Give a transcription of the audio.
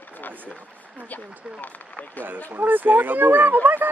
I see him. I see him too. Yeah, there's one standing up moving. Oh my god!